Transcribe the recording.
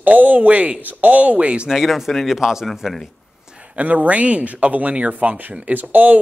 Always, always negative infinity to positive infinity. And the range of a linear function is always